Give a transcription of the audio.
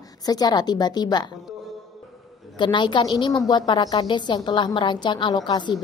secara tiba-tiba. Kenaikan ini membuat para kades yang telah merancang alokasi.